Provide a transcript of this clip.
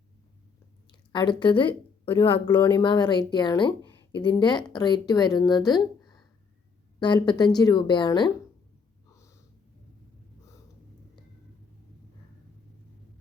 അടുത്തത് ഒരു അഗ്ലോണിമ വെറൈറ്റിയാണ്. ഇതിന്റെ റേറ്റ് വരുന്നത് 45 രൂപയാണ്.